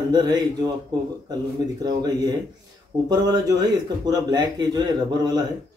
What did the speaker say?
अंदर है जो आपको कलर में दिख रहा होगा ये है। ऊपर वाला जो है इसका पूरा ब्लैक है जो है रबर वाला है।